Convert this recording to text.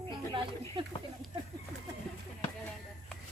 Ang layo.